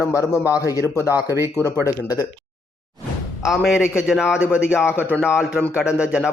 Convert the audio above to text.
மர்மமாக இருப்பதாகவே கூறப்படுகின்றது. அமெரிக்க ஜனாதிபதியாக டொனால்ட் ட்ரம்ப் கடந்த